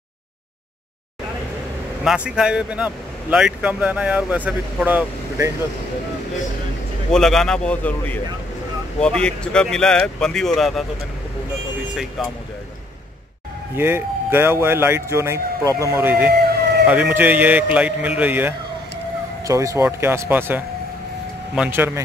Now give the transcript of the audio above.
Nashik highway पे ना light कम रहना यार वैसे भी थोड़ा डेंजरस होता है, तो इसलिए वो लगाना बहुत ज़रूरी है। वो अभी एक जगह मिला है, बंद ही हो रहा था तो मैंने उनको बोला तो अभी सही काम हो जाएगा। ये गया हुआ है लाइट जो नहीं प्रॉब्लम हो रही थी। अभी मुझे ये एक लाइट मिल रही है, 24 वाट के आसपास है, मंचर में।